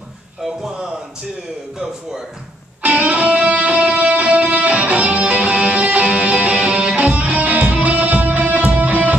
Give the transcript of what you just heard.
1, 2, go for it.